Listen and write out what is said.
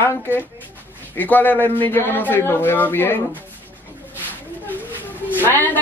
Tanque. ¿Y cuál es la hornilla que no sirve? Ve bien.